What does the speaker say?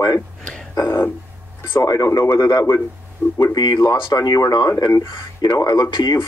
Way. So I don't know whether that would be lost on you or not. And, you know, I look to you.